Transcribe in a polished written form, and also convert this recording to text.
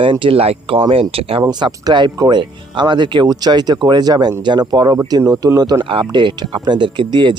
চ্যানেলটি like, comment এবং subscribe করে আমাদেরকে উৎসাহিত করে যাবেন, যেন পরবর্তী নতুন নতুন আপডেট আপনাদেরকে দিয়ে।